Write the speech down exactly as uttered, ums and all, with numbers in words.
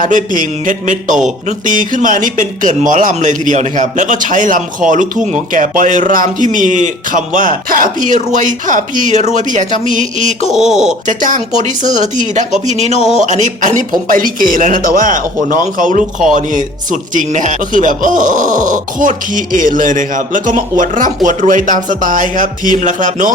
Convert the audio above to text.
ด้วยเพลงเพชรเม็ดโต ดนตรีขึ้นมานี่เป็นเกริ่นหมอลำเลยทีเดียวนะครับ แล้วก็ใช้ลำคอลูกทุ่งของแกปล่อยรามที่มีคำว่า ถ้าพี่รวย ถ้าพี่รวยพี่อยากจะมีอีโก้ จะจ้างโปรดิวเซอร์ที่ดังกว่าพี่นิโน อันนี้อันนี้ผมไปลิเกแล้วนะ แต่ว่าโอ้โหน้องเขาลูกคอนี่สุดจริงนะฮะ ก็คือแบบโอ้ โคตร create เลยนะครับ แล้วก็มาอวดร่ำอวดรวยตามสไตล์ครับ ทีมละครับน้อง